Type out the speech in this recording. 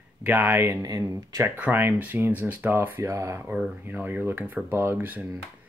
guy and check crime scenes and stuff, yeah, or you know, you're looking for bugs and